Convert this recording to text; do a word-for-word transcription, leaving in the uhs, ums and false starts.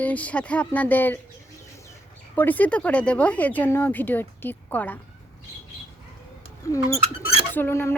সাথে আপনাদের পরিচিত করে দেব, এর জন্য ভিডিওটি করা। চলুন আমরা।